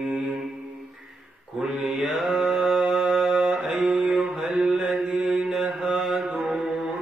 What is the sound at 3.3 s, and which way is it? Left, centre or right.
Mantra, right.